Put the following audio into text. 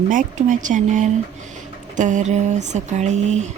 Back to my channel. तर सकाळी.